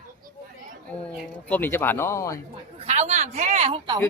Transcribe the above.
โอ้ คมนี่จักบาทน้อ ขาวงามแท้ของเจ้า